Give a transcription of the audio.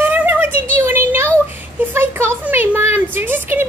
I don't know what to do, and I know if I call for my mom, they're just gonna